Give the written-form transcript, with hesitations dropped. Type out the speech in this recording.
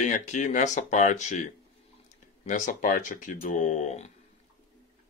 Aqui nessa parte aqui do.